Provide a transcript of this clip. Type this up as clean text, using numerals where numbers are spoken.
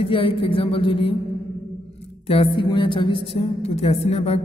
આ એક એક્ઝામ્પલ જોઈ લઈએ. 83 ગુણ્યા 26 છે, તો 83ના ભાગ.